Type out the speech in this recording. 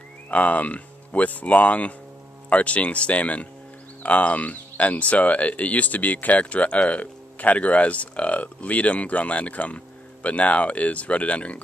With long arching stamen. And so it used to be categorized Ledum groenlandicum, but now is Rhododendron